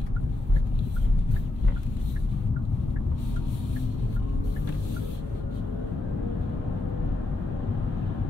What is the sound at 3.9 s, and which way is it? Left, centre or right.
Vehicle, left.